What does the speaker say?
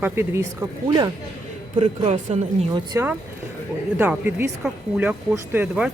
Підвіска куля прикраса, ні, оця, да, підвіска куля коштує.